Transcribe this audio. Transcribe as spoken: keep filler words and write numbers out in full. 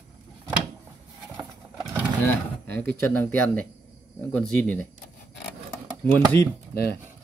Đây này, đấy, cái chân anten này vẫn còn zin này này, nguồn zin đây này.